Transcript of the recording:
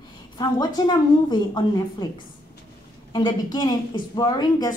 If I'm watching a movie on Netflix, in the beginning it's boring, guess